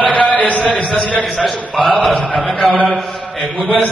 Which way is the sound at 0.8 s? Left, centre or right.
Left.